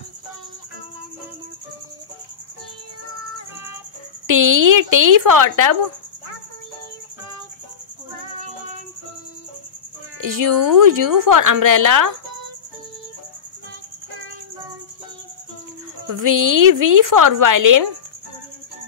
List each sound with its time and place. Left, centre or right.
4.3 s a woman's voice: right
10.2 s a woman's voice: right
16.1 s a woman's voice: right